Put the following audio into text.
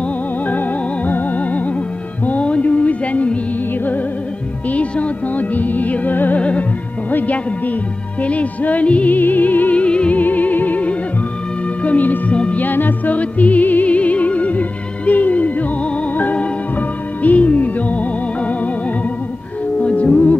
On nous admire et j'entends dire, regardez qu'elle est jolie, comme ils sont bien assortis. Ding dong, ding dong.